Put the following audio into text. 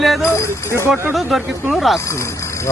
లేదు, ఈ కొట్టుడు దొరికించుకుడు రాసుకుడు.